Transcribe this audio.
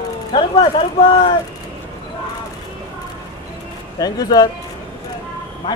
Shahrukh भाई, शाहरुख भाई। Thank you sir.